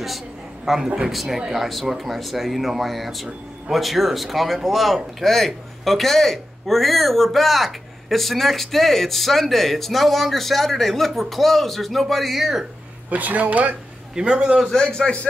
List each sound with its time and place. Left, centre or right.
0.8 s a man's voice: right
1.1 s speech: centre
13.1 s speech: right
14.1 s a man's voice: centre
14.7 s a man's voice: centre